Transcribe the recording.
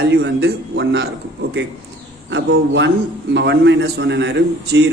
Value வந்து ஒன்னாக இருக்கும். ஓகே, அப்போது 1 1 மைனஸ் 1 என்ன ஆயிரும்? 0.